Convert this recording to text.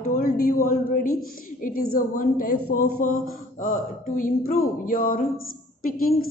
Told you already, it is a one type of to improve your speaking.